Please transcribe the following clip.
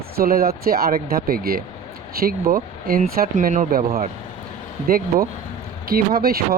চলে যাচ্ছে আরেক ধাপে গিয়ে শিখব ইনসার্ট মেনুর ব্যবহার। দেখব কিভাবে।